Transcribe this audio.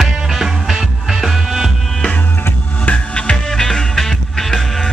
(no speech)